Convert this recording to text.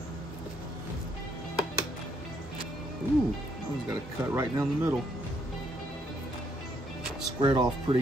Ooh, that one's got a cut right down the middle. Squared off pretty